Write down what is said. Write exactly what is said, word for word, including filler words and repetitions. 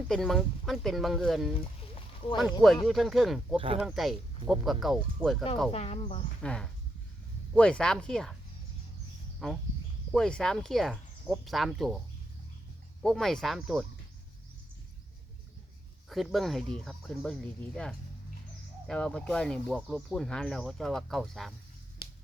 เป็นบังมันเป็นบังเอิญ มันกล้วยอยู่ทั้งเทิงกบอยู่ทั้งใต้กบกับเก่ากล้วยกับ เก้า เก่า สามบ่ อ่า กล้วยสามเขี้ย เอา กล้วยสามเขี้ยกบสามตัว กบไม้สามต้น ขึ้นเบิ้งให้ดีครับขึ้นเบิ้งดีๆได้อ แต่ว่าพ่อจ้อยนี่บวกลบคูณหารแล้วพ่อจ้อยว่าเก้าสาม